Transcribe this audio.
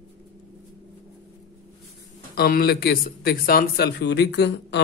अम्ल के सांद्र सल्फ्यूरिक।